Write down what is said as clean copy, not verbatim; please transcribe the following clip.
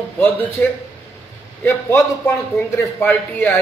પદ છે, એ પદ પણ કોંગ્રેસ પાર્ટીએ.